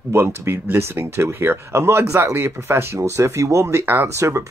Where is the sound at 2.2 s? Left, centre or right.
Right.